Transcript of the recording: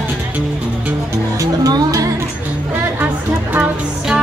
The moment that I step outside.